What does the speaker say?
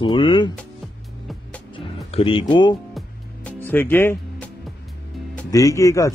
둘, 자, 그리고 세 개, 네 개가.